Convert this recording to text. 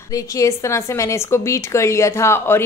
देखिए इस तरह से मैंने इसको बीट कर लिया था और।